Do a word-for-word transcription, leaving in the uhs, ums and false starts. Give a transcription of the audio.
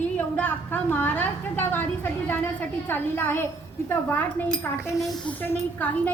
एवढा अख्खा महाराष्ट्र त्या वारीसाठी जाण्यासाठी चाललेला आहे. तिथं वाट नाही, काटे नाही, कुठे नाही, काही नाही.